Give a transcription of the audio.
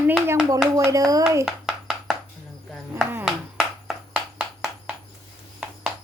นี้ยังบ่รวยเลย อลังการ